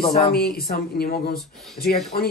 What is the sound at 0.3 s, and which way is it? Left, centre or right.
Speech, left.